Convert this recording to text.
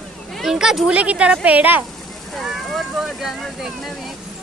इनका झूले की तरह पेड़ है। और बहुत जानवर देखना भी है।